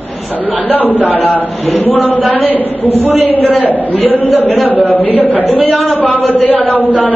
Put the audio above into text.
அல்லாஹ் தஆலா என் மூலம் தானே குஃப்ர் என்கிற உயர்ந்த மிக கடுமையான பாவத்தை அல்லாஹ் தஆலா.